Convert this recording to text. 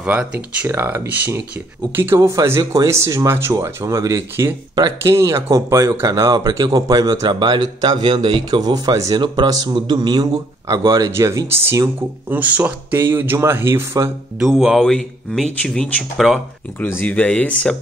Tem que tirar a bichinha aqui. O que que eu vou fazer com esse smartwatch? Vamos abrir aqui. Para quem acompanha o canal, para quem acompanha meu trabalho, tá vendo aí que eu vou fazer no próximo domingo, agora dia 25, um sorteio de uma rifa do Huawei Mate 20 Pro. Inclusive é esse.